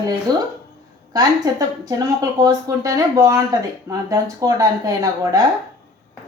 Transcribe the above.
లేదు, కానీ చిన్న ముక్కలు కోసుకుంటేనే బాగుంటుంది మనం దంచుకోవడానికైనా కూడా.